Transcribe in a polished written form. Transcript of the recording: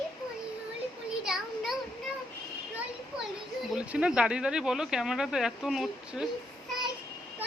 Roly poly down down down, roly poly. বলছি না, দাঁড়িয়ে দাঁড়িয়ে বলো, ক্যামেরাতে এত নড়ছে।